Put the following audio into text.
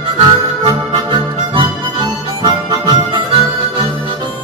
(no speech)